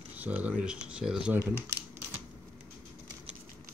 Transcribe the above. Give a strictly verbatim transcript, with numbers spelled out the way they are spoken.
So let me just tear this open.